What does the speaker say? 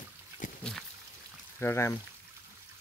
Rau răm.